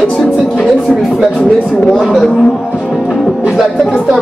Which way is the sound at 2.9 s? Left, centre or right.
Centre.